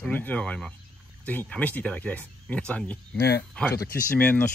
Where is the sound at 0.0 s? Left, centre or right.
Centre.